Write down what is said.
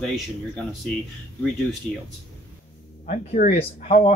You're going to see reduced yields. I'm curious, how